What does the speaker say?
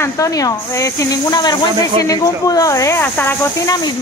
Antonio, sin ninguna vergüenza y sin ningún pudor, ¿eh? Hasta la cocina misma.